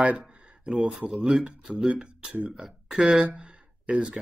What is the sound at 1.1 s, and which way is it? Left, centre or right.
Speech, centre.